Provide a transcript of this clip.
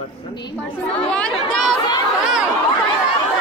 What the fuck?